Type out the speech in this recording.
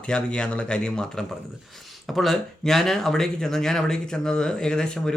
അധ്യാപികയാന്നുള്ള കാര്യം മാത്രം പറഞ്ഞത്. അപ്പോൾ ഞാൻ അവിടേക്ക് ചെന്നത് ഏകദേശം ഒരു